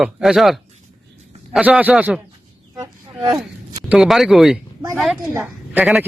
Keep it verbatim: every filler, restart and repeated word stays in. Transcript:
এই সর, আসো আসো আসো। তোমার বাড়ি কই? এখানে।